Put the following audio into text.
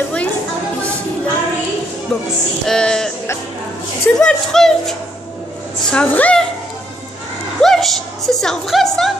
Vous voyez, ici, là. Bon, c'est pas le truc. C'est un vrai. Wesh, ça c'est un vrai ça.